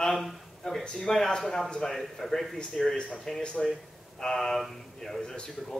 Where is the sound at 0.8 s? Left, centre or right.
Centre.